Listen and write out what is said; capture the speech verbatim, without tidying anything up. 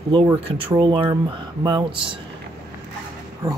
Lower control arm mounts are